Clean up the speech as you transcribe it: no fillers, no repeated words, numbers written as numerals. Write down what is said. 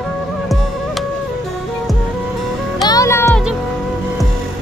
ल ल।